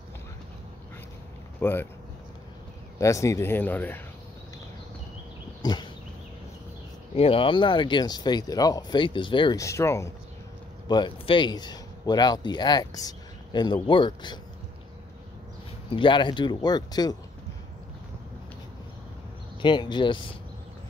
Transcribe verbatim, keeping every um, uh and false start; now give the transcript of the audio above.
But that's neither here nor there. You know, I'm not against faith at all. Faith is very strong. But faith without the acts and the work, you gotta do the work too. Can't just